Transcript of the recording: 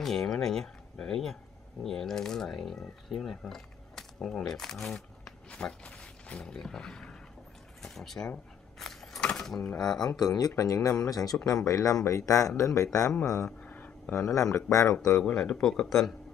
Nhẹ mấy này nhé, để ý nha, nhẹ đây với lại xíu này thôi, không còn đẹp không, mặt còn đẹp không, mặt còn sáng. Mình ấn tượng nhất là những năm nó sản xuất năm 75, 78 đến 78 mà nó làm được ba đầu từ với lại double captain.